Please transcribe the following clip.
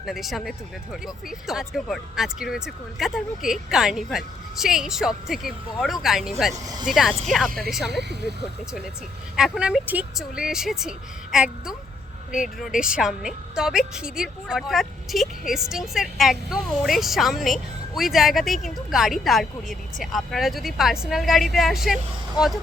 আপনাদের সামনে তুলে ধরবো। 5th October আজকে রয়েছে কলকাতার বুকে কার্নিভাল, সেই সব থেকে বড় কার্নিভাল যেটা আজকে আপনাদের সামনে তুলে ধরতে চলেছি। এখন আমি ঠিক চলে এসেছি একদম রেড রোডের সামনে, তবে খিদিরপুর অর্থাৎ ঠিক হেস্টিংসের একদম মোড়ের সামনে ওই জায়গাতেই কিন্তু গাড়ি দাঁড় করিয়ে দিচ্ছে। আপনারা যদি পার্সোনাল গাড়িতে আসেন অথবা